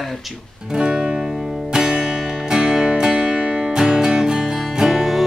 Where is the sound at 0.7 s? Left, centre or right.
Centre.